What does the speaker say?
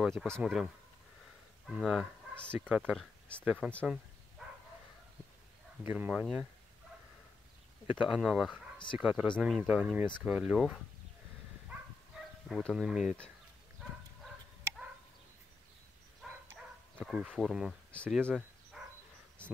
Давайте посмотрим на секатор Стефансон, Германия. Это аналог секатора знаменитого немецкого Лев. Вот он имеет такую форму среза.